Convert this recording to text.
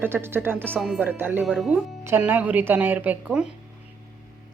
ಚಟ ಚಟ ಅಂತ ಸೌಂಡ್ ಬರುತ್ತೆ, ಅಲ್ಲಿವರೆಗೂ ಚೆನ್ನಾಗಿ ಹುರಿತಾನೆ ಇರಬೇಕು.